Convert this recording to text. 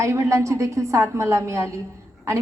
आईवडिलांची देखील साथ मला मिळाली. आणि.